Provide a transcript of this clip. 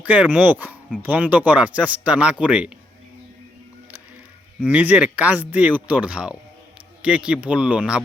লোকের মুখ বন্ধ করার চেষ্টা না করে নিজের কাজ দিয়ে উত্তর দাও। কে কি বলল না।